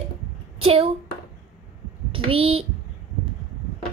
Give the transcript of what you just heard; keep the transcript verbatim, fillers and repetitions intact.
Two, three.